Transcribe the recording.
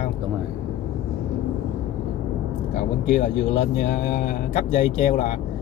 Đúng rồi. Còn bên kia là vừa lên cấp dây treo là.